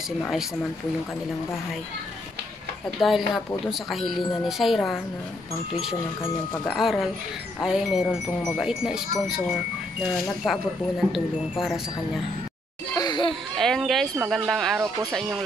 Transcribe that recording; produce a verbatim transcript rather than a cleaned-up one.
Kasi maayos naman po yung kanilang bahay. At dahil nga po dun sa kahilingan ni Syra na pang-tuition ng kanyang pag-aaral, ay meron pong mabait na sponsor na nagpaabot po ng tulong para sa kanya. Ayan guys, magandang araw po sa inyong